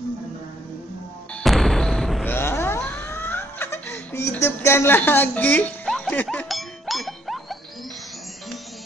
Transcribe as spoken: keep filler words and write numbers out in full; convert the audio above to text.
Ah, hidupkan lagi.